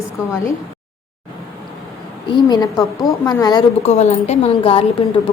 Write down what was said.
చేసుకోవాలి. ఈ మినపప్పు మనం ఎలా రుబ్బుకోవాలంటే మనం గారెల పిండి.